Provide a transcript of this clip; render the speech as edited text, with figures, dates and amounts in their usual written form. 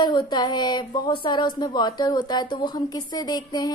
होता है, बहुत सारा उसमें वाटर होता है, तो वो हम किससे देखते हैं?